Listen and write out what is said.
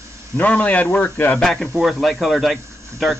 Normally I'd work back and forth, light color, dark